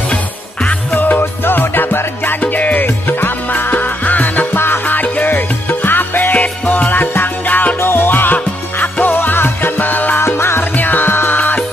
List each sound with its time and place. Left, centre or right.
0.9 s music: left
6.3 s music: left
7.8 s music: left
10.2 s music: left
10.8 s music: left